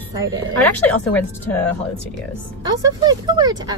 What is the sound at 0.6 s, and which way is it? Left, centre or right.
Speech, centre.